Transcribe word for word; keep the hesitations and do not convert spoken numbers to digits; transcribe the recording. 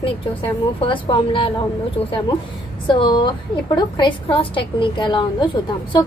Technique చూసాము, first formula ఎలా ఉందో చూసాము. సో ఇప్పుడు criss cross technique ఎలా ఉందో చూద్దాం. సో.